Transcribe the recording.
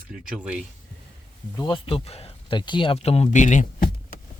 Ключовий доступ. Такі автомобілі.